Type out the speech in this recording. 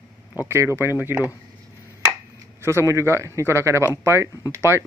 Okey, 2.5 kilo. So sama juga, ni korang akan dapat 4, 4,